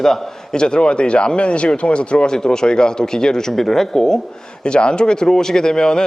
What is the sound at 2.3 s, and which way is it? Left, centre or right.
Speech, left.